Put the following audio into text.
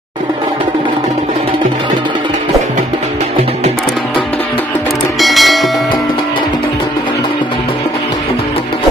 (no speech)